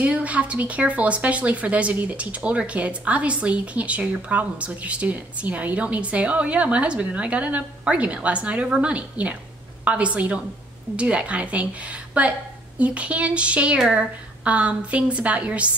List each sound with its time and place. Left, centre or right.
0.0 s a woman's voice: centre